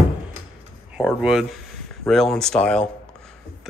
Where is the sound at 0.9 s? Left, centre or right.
Centre.